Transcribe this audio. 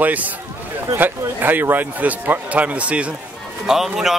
Place. How you riding for this time of the season? You know,